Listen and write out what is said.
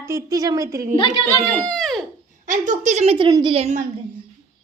ती तिच्या मैत्रिणी gift दिले. आणि तू तिच्या मैत्रिणी दिले आणि मला दिले.